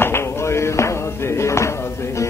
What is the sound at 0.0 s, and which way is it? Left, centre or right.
Music, left.